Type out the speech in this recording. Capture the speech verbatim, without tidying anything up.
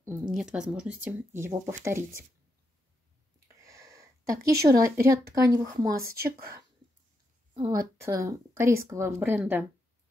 Нет возможности его повторить. Так, еще ряд тканевых масочек от корейского бренда.